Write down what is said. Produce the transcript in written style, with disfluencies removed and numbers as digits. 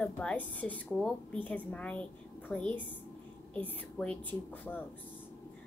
The bus to school because my place is way too close.